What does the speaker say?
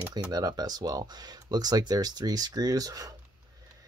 And clean that up as well. Looks like there's 3 screws.